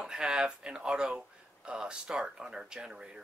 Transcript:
Have an auto start on our generator.